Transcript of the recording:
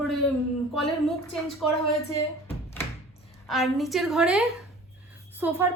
কলের মুখ চেঞ্জ করা হয়েছে। আর নিচের ঘরে সোফার।